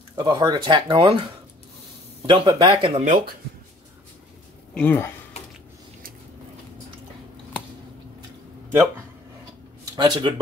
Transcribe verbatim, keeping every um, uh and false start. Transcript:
Of a heart attack going. Dump it back in the milk. Mm. Yep. That's a good